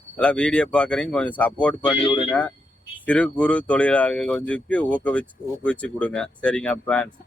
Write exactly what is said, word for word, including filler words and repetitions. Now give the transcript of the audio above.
எல்லாம் வீடியோ பார்க்குறீங்க, கொஞ்சம் சப்போர்ட் பண்ணி விடுங்க. சிறு குறு தொழிலாளர்கள் கொஞ்சம் ஊக்குவிச்சு ஊக்குவிச்சு கொடுங்க. சரிங்க ஃப்ரெண்ட்ஸ்.